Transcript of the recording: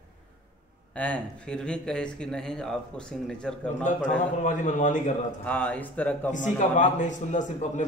हैं, फिर भी कहे इसकी नहीं, आपको सिग्नेचर करना पड़ेगा। थाना प्रभारी मनमानी कर रहा था। हाँ, इस तरह का किसी का बात नहीं सुनना, सिर्फ अपने।